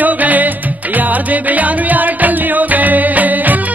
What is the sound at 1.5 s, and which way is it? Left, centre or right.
Music, right.